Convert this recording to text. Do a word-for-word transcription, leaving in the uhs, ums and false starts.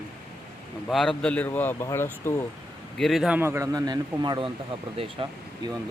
ಭಾರತದಲ್ಲಿರುವ ಬಹಳಷ್ಟು ಗಿರಿಧಾಮಗಳನ್ನು ನೆನಪು ಮಾಡುವಂತಹ ಪ್ರದೇಶ ಈ ಒಂದು.